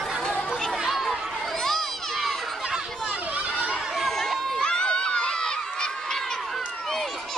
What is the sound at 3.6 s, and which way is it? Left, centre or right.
Chatter, centre.